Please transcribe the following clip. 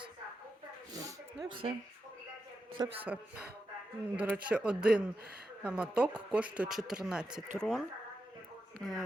Ну і все. Це все. До речі, один моток коштує 14 рон.